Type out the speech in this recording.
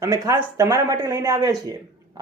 અમે ખાસ તમારા માટે લઈને આવ્યા છીએ.